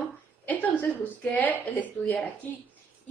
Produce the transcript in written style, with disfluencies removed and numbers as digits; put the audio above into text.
Entonces busqué el estudiar aquí.